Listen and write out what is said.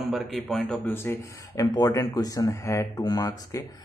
Number के point of view से important question है 2 मार्क्स के।